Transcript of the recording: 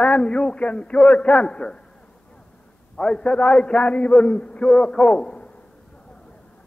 You can cure cancer. I said, I can't even cure a cold.